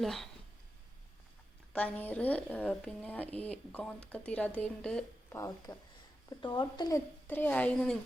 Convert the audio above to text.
പനീർ, പിന്നെ ഈ ഗോന്ദ് കത്തീര അതുണ്ട്, പാവയ്ക്ക. അപ്പോൾ ടോട്ടൽ എത്രയായിന്ന് നിങ്ങൾക്ക്.